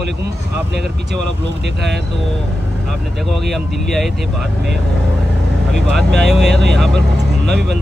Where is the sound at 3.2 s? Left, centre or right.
Centre.